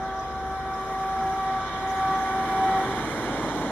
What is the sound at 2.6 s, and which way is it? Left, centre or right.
Vehicle, centre.